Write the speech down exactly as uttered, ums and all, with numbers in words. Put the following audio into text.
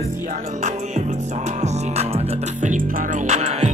I got Louis Vuitton. She know I got the Fendi Prada when I.